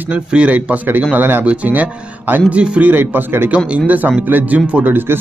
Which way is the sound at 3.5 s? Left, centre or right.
Right.